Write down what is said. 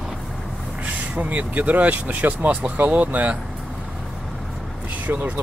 Шумит гидрач, но сейчас масло холодное. Еще нужно